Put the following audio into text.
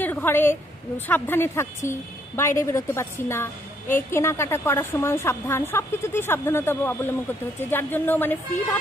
ঘরে সাবধানে থাকছি, বাইরে বেরোতে পারছি না, এই কেনাকাটা করার সময় সাবধান, সব কিছুতেই সাবধানতা অবলম্বন করতে হচ্ছে, যার জন্য মানে ফ্রিভাবে।